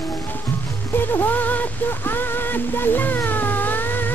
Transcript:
फिर होश आ चला।